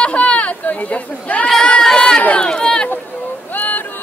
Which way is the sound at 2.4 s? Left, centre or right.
Centre.